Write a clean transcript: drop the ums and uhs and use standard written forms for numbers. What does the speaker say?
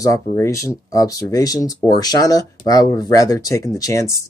Observations or Shauna, but I would have rather taken the chance.